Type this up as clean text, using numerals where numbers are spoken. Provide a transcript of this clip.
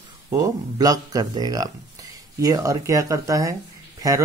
वो ब्लॉक कर देगा ये। और क्या करता है?